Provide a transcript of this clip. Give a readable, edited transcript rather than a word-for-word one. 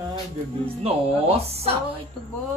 Ai, meu Deus. Nossa! Biscoito, bolo.